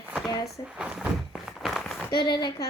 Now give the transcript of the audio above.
Gelsin. Dönerek.